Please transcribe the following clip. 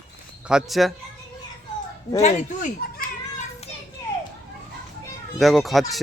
খাচ্ছে। তুই দেখো খাচ্ছে।